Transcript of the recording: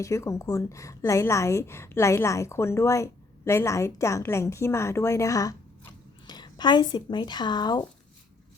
ชีวิตของคุณหลายๆหลายๆคนด้วย หลายๆ จากแหล่งที่มาด้วยนะคะ ไพ่10ไม้เท้า